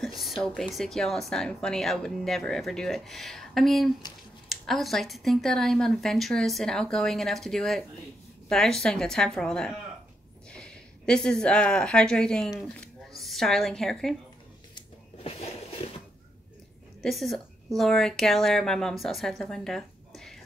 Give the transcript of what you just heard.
So basic, y'all. It's not even funny. I would never ever do it. I mean, I would like to think that I'm adventurous and outgoing enough to do it, but I just don't got time for all that. This is a hydrating styling hair cream. This is Laura Geller. My mom's outside the window.